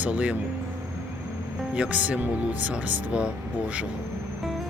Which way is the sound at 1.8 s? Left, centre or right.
Right.